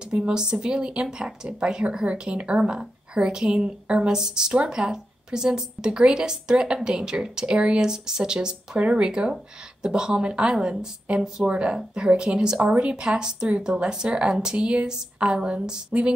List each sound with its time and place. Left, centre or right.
0.1 s speech: centre